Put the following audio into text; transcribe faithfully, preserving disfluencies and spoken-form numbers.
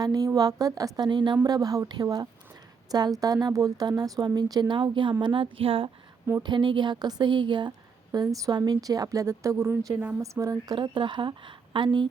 आणि वाकत असताना नम्र भाव ठेवा. चालताना बोलताना स्वामींचे नाव घ्या, मनात घ्या, मोठ्याने घ्या, कसंही घ्या, पण स्वामींचे, आपल्या दत्तगुरूंचे नामस्मरण करत राहा. आणि.